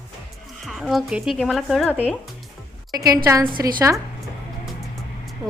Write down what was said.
Okay, ठीक आहे, मला कळलं ते. Second chance Shrisha.